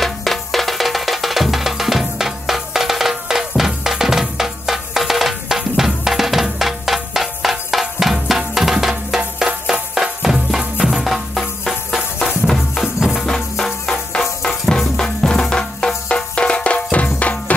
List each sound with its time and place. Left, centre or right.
0.0 s music: centre
13.2 s music: centre; by 17.6 s left